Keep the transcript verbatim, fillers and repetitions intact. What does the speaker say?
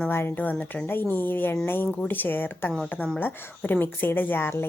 വഴണ്ട് വന്നിട്ടുണ്ട്. ഇനി ഈ എണ്ണയും കൂടി ചേർത്ത് അങ്ങോട്ട് നമ്മൾ ഒരു മിക്സിയുടെ ജാറിലേക്ക്.